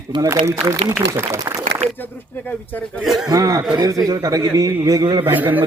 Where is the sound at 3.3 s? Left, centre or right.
Right.